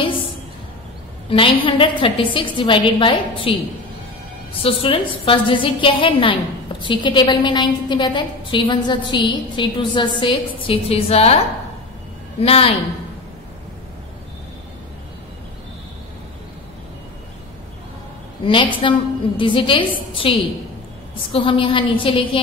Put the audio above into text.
Is 936 divided by 3. So students, first digit क्या है? 9. अब 3 के टेबल में 9 कितने बार आता है? 3 1 3, 3 2 6, 3 3 9. Next digit is 3. इसको हम यहाँ नीचे लेके।